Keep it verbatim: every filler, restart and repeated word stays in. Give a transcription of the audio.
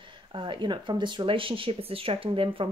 uh, you know, from this relationship. It's distracting them from